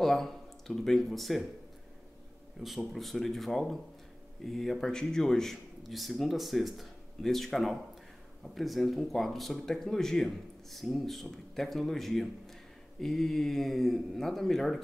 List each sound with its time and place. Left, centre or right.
0.0 s speech: centre
2.9 s speech: centre